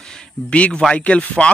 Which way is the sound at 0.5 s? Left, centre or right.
Left.